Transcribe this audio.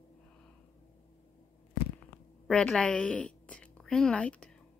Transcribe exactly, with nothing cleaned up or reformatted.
Red light, green light.